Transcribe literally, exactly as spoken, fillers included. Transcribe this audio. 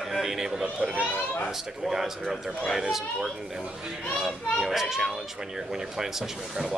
And being able to put it in the, in the stick of the guys that are out there playing is important. And um, you know, it's a challenge when you're when you're playing such an incredible